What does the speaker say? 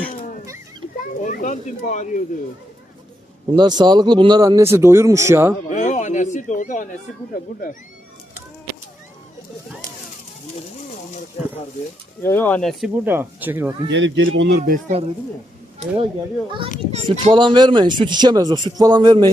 Ondan dün bağırıyordu. Bunlar sağlıklı. Bunlar annesi doyurmuş ya. Yo, annesi doğdu, annesi burada, burada. Yo, annesi burada. Çekil bakayım. Gelip gelip onları besler dedim ya. Yo, geliyor. Süt falan vermeyin. Süt içemez o. Süt falan vermeyin.